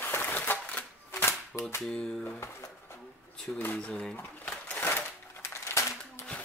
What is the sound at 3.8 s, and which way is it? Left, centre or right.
Speech, centre.